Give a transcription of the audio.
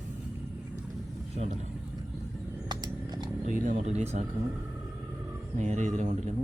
കണ്ടല്ലേ, റീല് നമ്മൾ റിലീസാക്കുന്നു. നേരെ ഇതിലെ കൊണ്ടിരുന്നു.